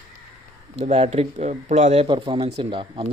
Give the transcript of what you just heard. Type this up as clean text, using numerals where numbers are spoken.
ഇത് ബാറ്ററി ഇപ്പോഴും അതേ പെർഫോമൻസ് ഉണ്ടോ? അന്ന്?